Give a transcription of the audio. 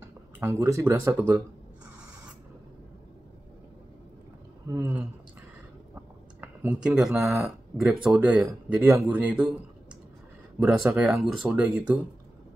Anggurnya sih berasa tebel. Mungkin karena grape soda ya. Jadi anggurnya itu berasa kayak anggur soda gitu.